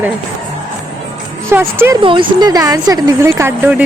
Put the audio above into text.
First year ബോയ്സിന്റെ dance ആയിട്ട് നിങ്ങൾ കണ്ടുകൊണ്ടിരിക്കുന്നത്.